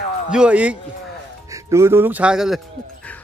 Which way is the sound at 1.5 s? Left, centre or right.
Centre.